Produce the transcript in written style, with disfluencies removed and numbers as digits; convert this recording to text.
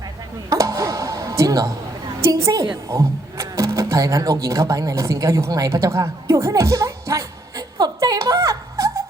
จริงเหรอ จริงสิ โอ้ถ้าอย่างนั้นองค์หญิงเข้าไปข้างในเลยสิงแก้วอยู่ข้างในพระเจ้าค่ะ อยู่ข้างในใช่ไหม ใช่ ขอบใจมาก